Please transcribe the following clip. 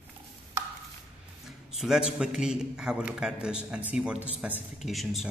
So let's quickly have a look at this and see what the specifications are.